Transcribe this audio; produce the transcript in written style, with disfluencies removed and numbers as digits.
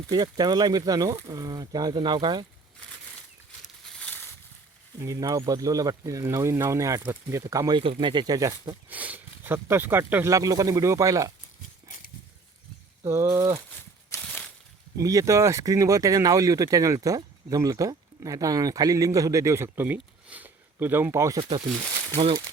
ते एक चॅनल आहे मित्रांनो, चॅनलचं नाव काय? मी नाव बदलवलं वाटते, नवीन नाव नाही आठवत. म्हणजे आता कामही करत नाही त्याच्या जास्त. 27 का 28 लाख लोकांनी व्हिडिओ पाहिला. तर मी येतं स्क्रीनवर त्याचं नाव लिहितो चॅनलचं, जमलं तर, नाही तर खाली लिंकसुद्धा देऊ शकतो मी, तो जाऊन पाहू शकता तुम्ही. तुम्हाला.